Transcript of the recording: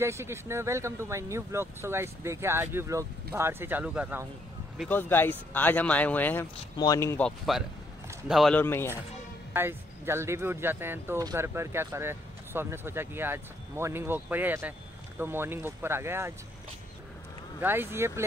जय Shri Krishna, welcome to my new blog. So guys देखिए आज भी ब्लॉग बाहर से चालू कर रहा हूँ because guys आज हम आए हुए हैं मॉर्निंग वॉक पर, धवल और मैं ही आए। गाइस जल्दी भी उठ जाते हैं तो घर पर क्या करें, सो हमने सोचा कि आज मॉर्निंग वॉक पर ही आ जाते हैं, तो मॉर्निंग वॉक पर आ गए आज। गाइस ये।